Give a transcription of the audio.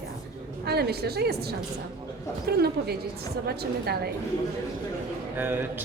Ale myślę, że jest szansa. Trudno powiedzieć, zobaczymy dalej.